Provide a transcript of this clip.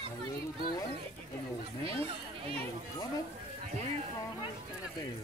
A little boy, an old man, an old woman, three farmers, and a bear.